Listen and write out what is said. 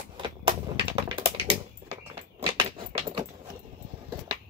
(no speech)